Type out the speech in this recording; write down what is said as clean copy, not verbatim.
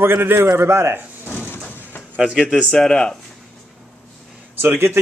We're gonna do, everybody. Let's get this set up. So to get the